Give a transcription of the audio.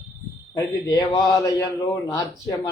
ప్రతి దేవాలయంలో నాట్య.